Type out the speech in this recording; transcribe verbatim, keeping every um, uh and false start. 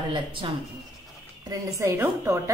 லட்சம். ரெண்டு சைடும் டோட்டல்.